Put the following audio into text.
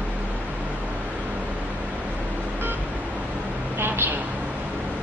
Thank you.